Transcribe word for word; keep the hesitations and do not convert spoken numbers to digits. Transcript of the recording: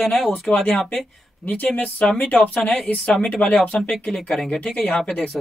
देना है। उसके बाद यहाँ पे नीचे में सबमिट ऑप्शन है, इस सबमिट वाले ऑप्शन पे क्लिक करेंगे, ठीक है। यहाँ पे देख सकते।